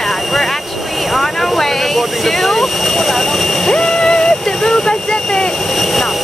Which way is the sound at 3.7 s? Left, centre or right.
Centre.